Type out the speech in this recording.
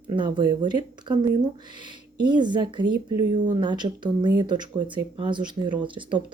На виворіт тканину і закріплюю начебто ниточкою цей пазушний розріз. Тобто